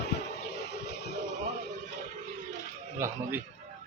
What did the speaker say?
Belah নদী।